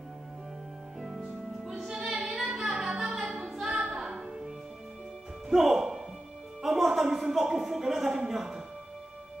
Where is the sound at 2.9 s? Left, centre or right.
Centre.